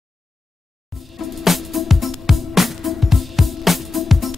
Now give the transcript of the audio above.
(no speech)